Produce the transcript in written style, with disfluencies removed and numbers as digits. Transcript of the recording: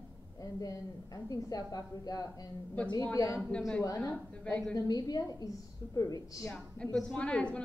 And then I think South Africa and Namibia and Botswana. They're very Like good. Namibia is super rich. Yeah, and Botswana It's super has one.